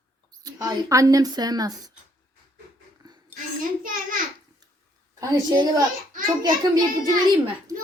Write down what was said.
Hayır. Annem sevmez. Annem sevmez. Kanka şöyle bak. Çok yakın bir ipucu vereyim mi?